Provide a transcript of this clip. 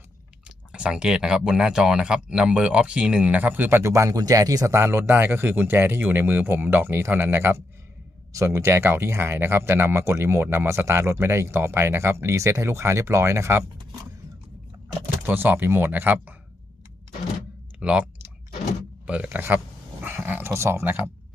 สังเกตนะครับบนหน้าจอนะครับ number of key 1นะครับคือปัจจุบันกุญแจที่สตาร์ทรถได้ก็คือกุญแจที่อยู่ในมือผมดอกนี้เท่านั้นนะครับ ส่วนกุญแจเก่าที่หายนะครับ จะนำมากดรีโมทนำมาสตาร์ทรถไม่ได้อีกต่อไปนะครับรีเซ็ตให้ลูกค้าเรียบร้อยนะครับ ทดสอบรีโมทนะครับ ล็อก เปิดนะครับทดสอบนะครับ